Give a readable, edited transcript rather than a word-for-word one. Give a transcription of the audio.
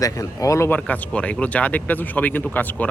দেখেন all over কাজ করা, এগুলো যা দেখতেছেন সবই কিন্তু কাজ করা।